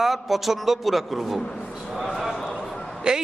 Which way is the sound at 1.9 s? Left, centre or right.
Centre.